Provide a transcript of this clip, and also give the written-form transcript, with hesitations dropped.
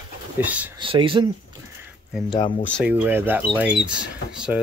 this season, and we'll see where that leads. So.